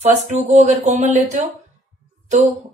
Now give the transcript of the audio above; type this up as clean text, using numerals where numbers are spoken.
first 2 को अगर common लेते हो तो